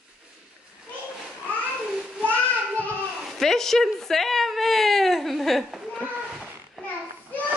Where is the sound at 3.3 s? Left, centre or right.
Centre.